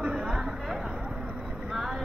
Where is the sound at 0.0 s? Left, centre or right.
Right.